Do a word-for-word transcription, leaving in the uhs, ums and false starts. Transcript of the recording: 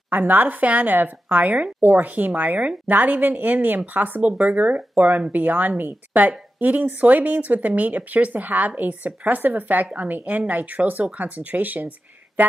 I'm not a fan of iron or heme iron, not even in the Impossible Burger or in Beyond Meat. But eating soybeans with the meat appears to have a suppressive effect on the N-nitroso concentrations that